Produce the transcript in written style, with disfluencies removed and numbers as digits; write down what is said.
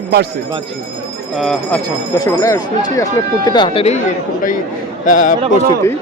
বাড়ছে। বাড়ছে। আচ্ছা দর্শক, আমরা শুনছি আসলে প্রত্যেকটা হাটেরই এরকমটাই পরিস্থিতি।